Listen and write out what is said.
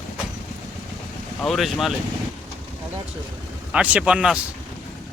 Average माल आहे. 850.